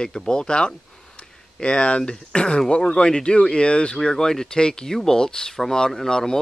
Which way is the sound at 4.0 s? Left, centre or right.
Centre.